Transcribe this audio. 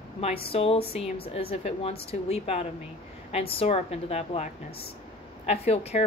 My soul seems as if it wants to leap out of me and soar up into that blackness. I feel